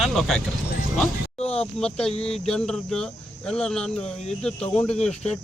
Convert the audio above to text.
ಲೋಕಾಯುಕ್ತರು. ಮತ್ತು ಈ ಜನರದ್ದು ಎಲ್ಲ ನಾನು ಇದು ತೊಗೊಂಡಿದ್ದೀನಿ ಸ್ಟೇಟ್.